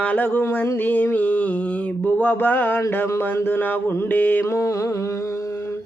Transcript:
4 మంది మీ భువభాండం అందున ఉండేము.